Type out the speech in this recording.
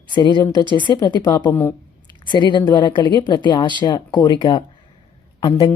శరీరంతో చేసే ప్రతి పాపము, శరీరం ద్వారా కలిగే ప్రతి ఆశ, కోరిక, అందంగా.